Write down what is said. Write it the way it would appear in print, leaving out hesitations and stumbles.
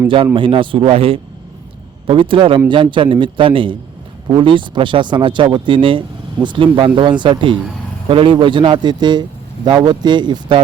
रमजान महिना सुरू आहे. पवित्र रमजानच्या निमित्ताने पोलीस प्रशासनाच्या वतीने मुस्लिम बांधवांसाठी परळी वैजनाथ येथे दावते इफ्तार.